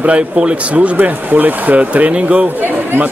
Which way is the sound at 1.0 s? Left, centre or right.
Right.